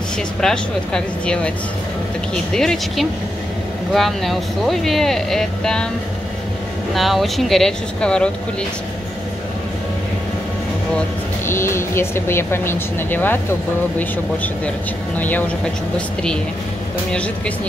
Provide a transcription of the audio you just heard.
Все спрашивают, как сделать вот такие дырочки. Главное условие — это на очень горячую сковородку лить. Вот. И если бы я поменьше налила, то было бы еще больше дырочек. Но я уже хочу быстрее. То у меня жидкость не